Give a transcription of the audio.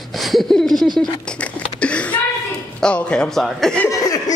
Oh, okay, I'm sorry.